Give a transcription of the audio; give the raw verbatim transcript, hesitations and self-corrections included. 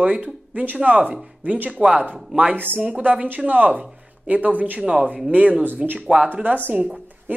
oito, vinte e nove. vinte e quatro mais cinco dá vinte e nove. Então, vinte e nove menos vinte e quatro dá cinco.